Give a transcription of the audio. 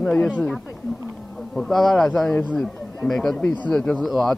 那夜市，我大概来三夜市，每个必吃的就是蚵仔。